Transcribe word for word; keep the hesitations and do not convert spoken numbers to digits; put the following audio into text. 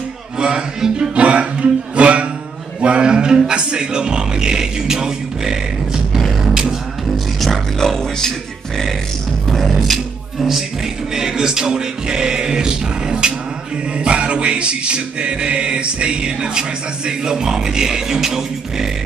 Why, why, why, why? I say, lil' mama, yeah, you know you bad. She dropped it low and shook it fast. She made them niggas throw their cash. By the way, she shook that ass. Stay in the trance. I say, lil' mama, yeah, you know you bad.